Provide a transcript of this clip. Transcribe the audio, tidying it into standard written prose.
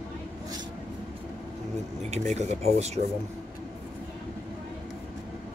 You can make like a poster of them.